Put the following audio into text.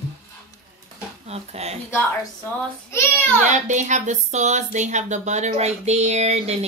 Okay. We got our sauce. Yep, they have the sauce. They have the butter right there. Then